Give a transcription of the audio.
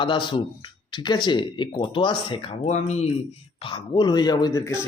সাদা স্যুট, ঠিক আছে? এ কত আর শেখাবো আমি, পাগল হয়ে যাবো এদেরকে।